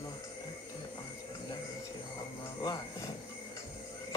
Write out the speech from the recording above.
All my life.